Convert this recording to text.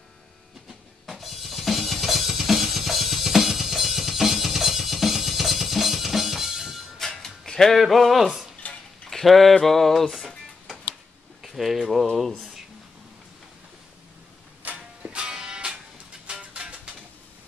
Cables! Cables! Cables.